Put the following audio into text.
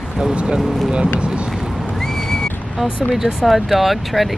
Está buscando un lugar más Also, we just saw a dog try to